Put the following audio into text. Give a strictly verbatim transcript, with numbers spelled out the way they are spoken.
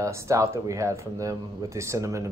Uh, stout that we had from them with the cinnamon.